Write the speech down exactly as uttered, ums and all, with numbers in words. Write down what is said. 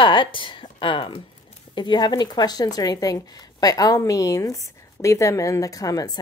But um, if you have any questions or anything, by all means, leave them in the comment section.